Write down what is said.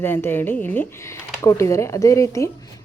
ಅಂತ ಹೇಳಿ ಇಲ್ಲಿ ಕೊಟ್ಟಿದ್ದಾರೆ. ಅದೇ ರೀತಿ.